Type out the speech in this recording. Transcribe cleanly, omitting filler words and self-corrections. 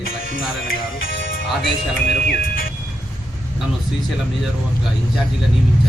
లక్ష్మీనారాయణ గారు ఆదేశాల మేరకు నన్ను శ్రీశైలం నియోజకవర్గ ఇన్ఛార్జిగా నియమించారు.